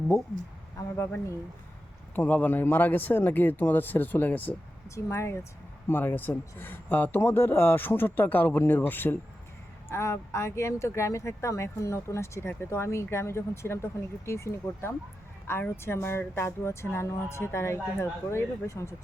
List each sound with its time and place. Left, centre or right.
0.9 s speech: left
2.1 s a man's voice: left
4.9 s a man's voice: left
9.9 s speech: left